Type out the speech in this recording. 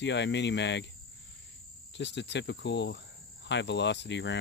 Minimag, just a typical high velocity round.